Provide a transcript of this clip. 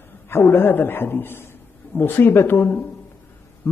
حول هذا الحديث. مصيبة.